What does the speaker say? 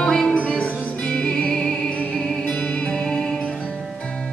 Knowing this was me.